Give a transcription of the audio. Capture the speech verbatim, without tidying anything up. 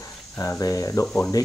À, về độ ổn định.